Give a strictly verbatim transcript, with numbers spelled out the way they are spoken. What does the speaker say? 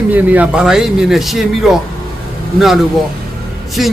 မြင်နေရဘာသာရေးအမြင်နဲ့ရှင်းပြီးတော့ခုနလိုပေါ့ရှင်။